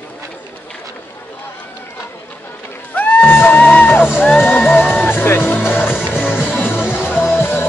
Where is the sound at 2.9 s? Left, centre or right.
Left.